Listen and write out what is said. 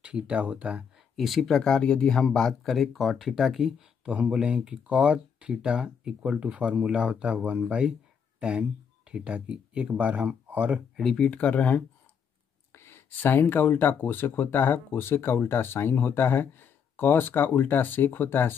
Theta होता है। इसी प्रकार यदि हम बात करें कॉट थीटा की, तो हम बोलेंगे कि cot theta equal to formula होता है 1 by tan theta की। एक बार हम और रिपीट कर रहे हैं, साइन का उल्टा कोसेक होता है, कोसेक का उल्टा साइन होता है, कॉस का उल्टा सेक होता है।